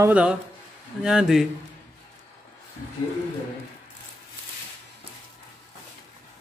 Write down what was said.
Apa to? Nyandi?